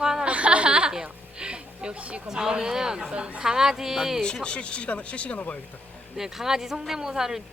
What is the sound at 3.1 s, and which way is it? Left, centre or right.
Speech, right.